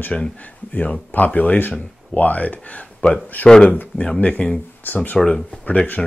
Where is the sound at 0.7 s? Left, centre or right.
Left.